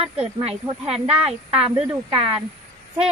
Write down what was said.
ารถเกิดใหม่ทดแทนได้ตามฤดูกาล